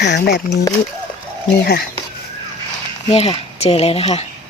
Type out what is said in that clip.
ถางแบบนี้ นี่ค่ะ เนี่ยค่ะ เจอแล้วนะคะ